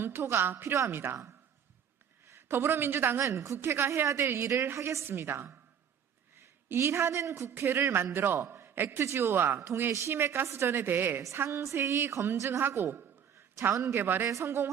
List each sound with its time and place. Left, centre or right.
0.0 s a woman's voice: right
2.3 s a woman's voice: right
3.2 s a woman's voice: right
6.7 s a woman's voice: right
10.7 s a woman's voice: right
11.3 s a woman's voice: right
14.3 s speech: right